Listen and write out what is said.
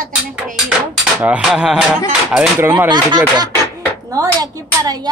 Tenés que ir, ¿no? Adentro del mar en bicicleta. No, de aquí para allá.